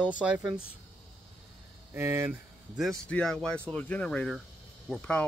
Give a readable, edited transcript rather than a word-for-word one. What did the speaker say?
Siphons and this DIY solar generator will power.